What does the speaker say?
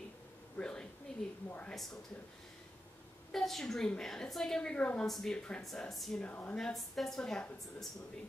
Really, maybe more high school too. That's your dream man. It's like every girl wants to be a princess, you know, and that's what happens in this movie.